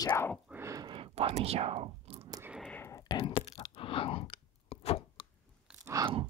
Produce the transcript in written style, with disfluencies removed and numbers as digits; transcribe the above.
Yao, Wan Yao, and Hang Fu, Hang.